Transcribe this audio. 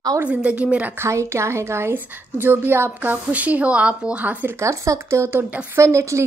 और ज़िंदगी में रखा ही क्या है गाइस, जो भी आपका खुशी हो आप वो हासिल कर सकते हो, तो डेफिनेटली।